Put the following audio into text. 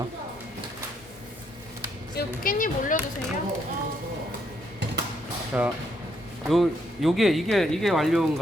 이거 깻잎 올려주세요. 자, 요게 이게 완료인가?